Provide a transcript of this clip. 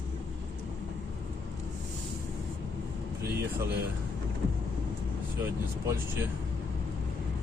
Приїхали сьогодні з Польщі.